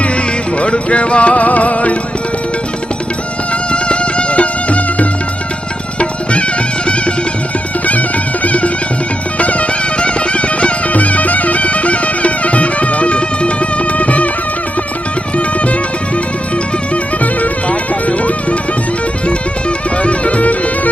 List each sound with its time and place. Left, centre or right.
0.6 s music: left
3.7 s music: left
8.4 s music: left
10.9 s music: left
17.4 s music: left
20.0 s bagpipes: left